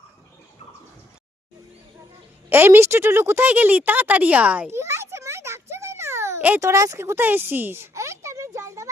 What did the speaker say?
এই মিষ্টি টুলু কোথায় গেলি? তাড়াতাড়ি আয়। কি হয়েছে মা, ডাকছো কেন? এই তোরা আজকে কোথায় এসেছিস? এই তো আমি জল।